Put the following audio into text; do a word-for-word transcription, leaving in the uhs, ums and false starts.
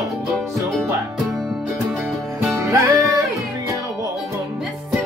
Don't look so white. Hey, Louisiana woman. Mississippi.